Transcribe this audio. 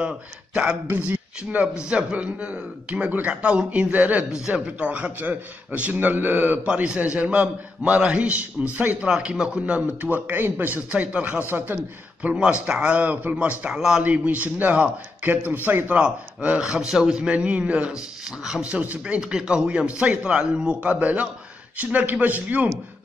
تاع بنزي. شفنا بزاف كيما يقول لك عطاوهم انذارات بزاف، خاطر شفنا باريس سان جيرمان ما راهيش مسيطرة كما كنا متوقعين باش تسيطر، خاصة في الماتش تاع l'aller وين شفناها كانت مسيطرة 85 75 دقيقة وهي مسيطرة على المقابلة. شفنا كيفاش اليوم.